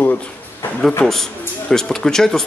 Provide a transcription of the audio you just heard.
Bluetooth. То есть подключать.